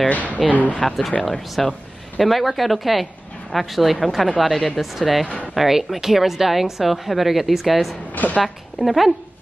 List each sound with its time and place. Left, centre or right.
0.4 s a woman's voice: centre
8.1 s a woman's voice: left
8.4 s a woman's voice: centre